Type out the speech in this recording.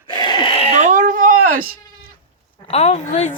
Doğurmuş. Ablacığım.